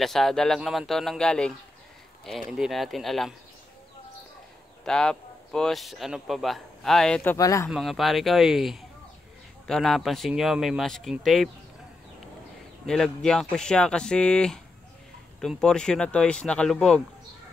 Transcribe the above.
Lazada lang naman to nang galing. Eh, hindi na natin alam. Tapos, ano pa ba? Ah, ito pala mga pare ko eh. Ito, napansin nyo, may masking tape. Nilagyan ko siya kasi itong portion na to is nakalubog.